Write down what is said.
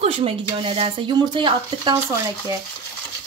Hoşuma gidiyor nedense yumurtayı attıktan sonraki.